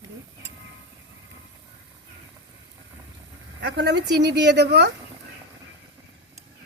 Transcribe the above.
এখন আমি চিনি দিয়ে দেব।